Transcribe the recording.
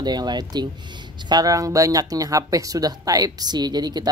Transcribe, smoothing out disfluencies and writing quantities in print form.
Ada yang Lightning. Sekarang banyaknya HP sudah Type C, jadi kita